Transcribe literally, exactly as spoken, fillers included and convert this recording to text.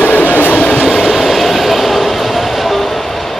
(no speech)